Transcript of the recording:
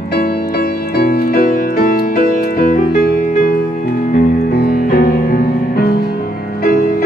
(no speech)